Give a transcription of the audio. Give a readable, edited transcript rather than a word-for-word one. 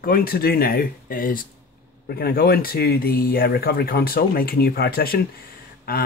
Going to do now is we're going to go into the recovery console, make a new partition,